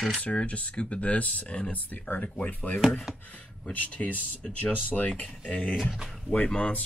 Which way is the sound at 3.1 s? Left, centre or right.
Centre.